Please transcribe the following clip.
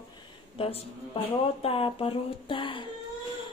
Tapos parota, parota.